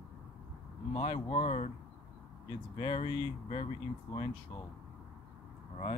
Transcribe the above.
My word gets very, very influential. All right?